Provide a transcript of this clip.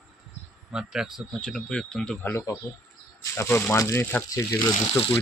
মাত্র 195, অত্যন্ত ভালো কাপড়। তারপর বাঁধনি থাকছে যেগুলো 220।